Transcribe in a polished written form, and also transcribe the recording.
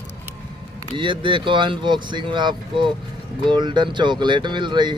ये देखो अनबॉक्सिंग में आपको गोल्डन चॉकलेट मिल रही।